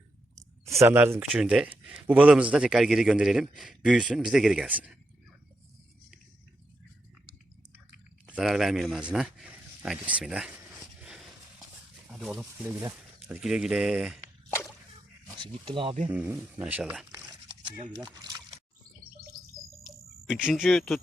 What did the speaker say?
Standartın küçüğünde. Bu balığımızı da tekrar geri gönderelim. Büyüsün, bize geri gelsin. Zarar vermeyelim ağzına. Haydi bismillah. Hadi oğlum güle güle. Hadi güle güle. Nasıl gitti la abi? Hı hı, maşallah. Güzel güzel. Üçüncü.